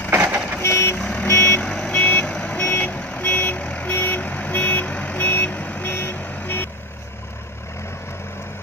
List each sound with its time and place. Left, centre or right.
0.1 s vehicle: right
0.6 s vehicle: left